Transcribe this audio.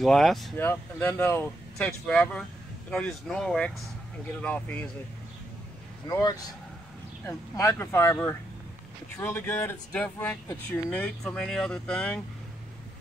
Glass? Yep, and then they'll takes forever. Then I'll use Norwex and get it off easy. Norwex and microfiber, it's really good, it's different, it's unique from any other thing.